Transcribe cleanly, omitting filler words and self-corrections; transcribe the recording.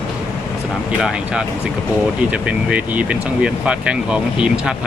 สนามกีฬาแห่งชาติของสิงคโปร์ที่จะเป็นเวทีเป็นสังเวียนฟาดแข้งของทีมชาติไทย